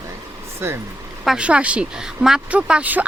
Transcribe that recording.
Same 580, মাত্র 500।